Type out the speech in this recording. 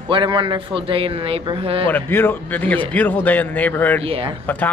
What a wonderful day in the neighborhood. What a beautiful, I think it's a beautiful day in the neighborhood. Yeah. By Tom.